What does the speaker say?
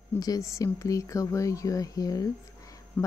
Just simply cover your hairs.